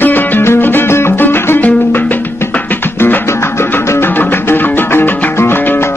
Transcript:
(no speech)